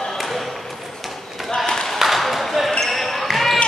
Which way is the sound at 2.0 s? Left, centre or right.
Centre.